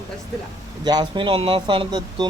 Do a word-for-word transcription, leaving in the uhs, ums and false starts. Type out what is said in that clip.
സന്തോഷത്തിലാ. Jasmine ഒന്നാം സ്ഥാനത്ത് എത്തും.